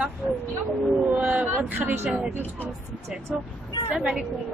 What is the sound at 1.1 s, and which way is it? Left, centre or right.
Vehicle, centre.